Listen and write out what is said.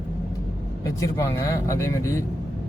வச்சுருப்பாங்க. அதேமாதிரி.